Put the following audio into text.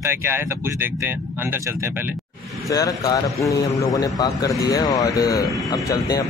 है क्या है, सब कुछ देखते हैं, अंदर चलते हैं पहले। तो यार कार अपनी हम लोगों ने पार्क कर दी है और अब चलते हैं।